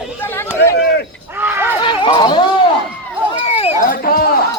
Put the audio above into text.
ఆహా! ఏకా!